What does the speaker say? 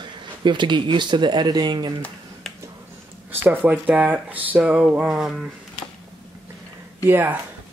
We have to get used to the editing and stuff like that. So, yeah.